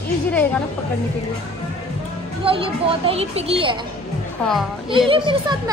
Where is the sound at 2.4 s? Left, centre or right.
Centre.